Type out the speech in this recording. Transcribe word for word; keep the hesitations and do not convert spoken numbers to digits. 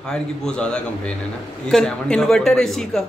Higher की बहुत ज़्यादा कंप्लेन है ना। इन्वर्टर एसी का।